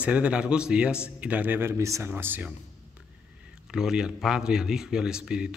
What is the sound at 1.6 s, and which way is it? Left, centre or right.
Speech, right.